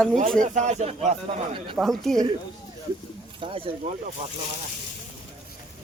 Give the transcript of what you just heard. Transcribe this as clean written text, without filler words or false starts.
Mix आहे, पावती आहे.